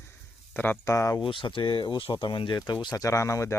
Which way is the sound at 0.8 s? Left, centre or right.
Left.